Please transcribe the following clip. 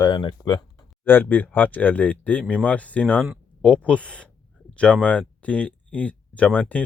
Dayanıklı. Güzel bir harç elde etti. Mimar Sinan Opus Caementinum.